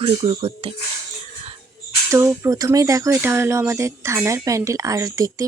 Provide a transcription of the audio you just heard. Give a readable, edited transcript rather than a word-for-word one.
ঘুরে ঘুরে করতে। তো প্রথমেই দেখো এটা হলো আমাদের থানার প্যান্ডেল, আর দেখতেই।